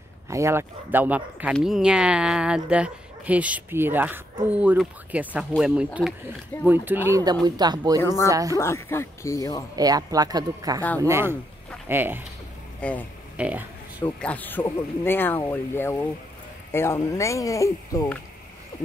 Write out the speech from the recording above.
Aí ela dá uma caminhada, respira ar puro, porque essa rua é muito, muito linda, muito arborizada. Tem uma placa aqui, ó. É a placa do carro, né? Tá vendo? É. É. É. O cachorro nem a olhou, ela nem entrou.